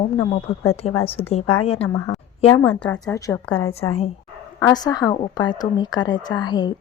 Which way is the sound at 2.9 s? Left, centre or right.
Centre.